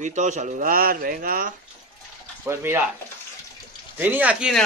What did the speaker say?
Saludar, venga. Pues mirad, tenía aquí en el